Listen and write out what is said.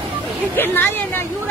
Es que nadie me ayuda.